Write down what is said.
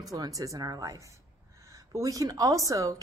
Influences in our life. But we can also